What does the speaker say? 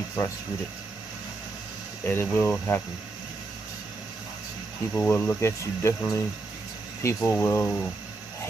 Prosecuted. And it will happen. People will look at you differently. People will